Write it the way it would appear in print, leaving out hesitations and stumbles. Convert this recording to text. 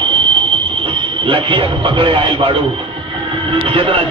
लखिया के पकड़े आयल बाड़ू। जितना।